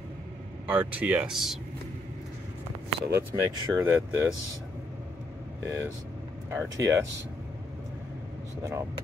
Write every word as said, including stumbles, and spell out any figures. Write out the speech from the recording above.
R T S. So let's make sure that this is R T S. So then I'll